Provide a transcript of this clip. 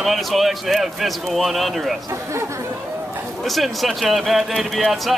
Might as well actually have a physical one under us. This isn't such a bad day to be outside.